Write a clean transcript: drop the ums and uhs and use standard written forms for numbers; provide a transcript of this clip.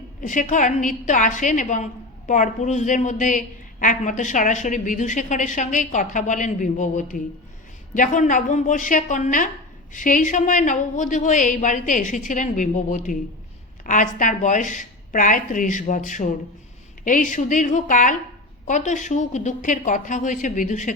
শেখর নিত্য আসেন এবং পরপুরুষদের মধ্যে একমাত্র সরাসরি বিধুশেখরের সঙ্গেই কথা বলেন বিম্ববতী। যখন নবম বর্ষিয়া কন্যা, সেই সময় নববধূ হয়ে এই বাড়িতে এসেছিলেন বিম্ববতী। আজ তার বয়স প্রায় 30 বৎসর। এই সুদীর্ঘকাল কত সুখ দুঃখের কথা হয়েছে।